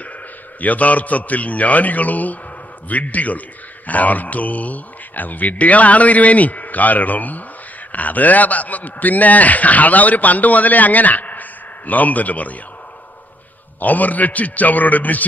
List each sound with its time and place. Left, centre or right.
0.6 s a man's voice: left
13.7 s a man's voice: left